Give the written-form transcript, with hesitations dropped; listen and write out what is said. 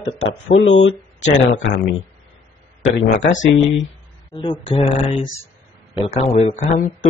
Tetap follow channel kami. Terima kasih. Halo guys, welcome, welcome to.